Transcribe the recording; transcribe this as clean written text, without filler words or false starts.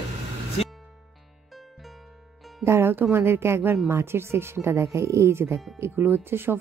দাঁড়াও তোমাদেরকে একবার মাছের সেকশনটা দেখাই। এই যে দেখো, এগুলো হচ্ছে সব।